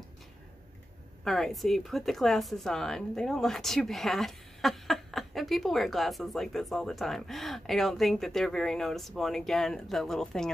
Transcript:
All right, so you put the glasses on. They don't look too bad. And people wear glasses like this all the time. I don't think that they're very noticeable. And again, the little thing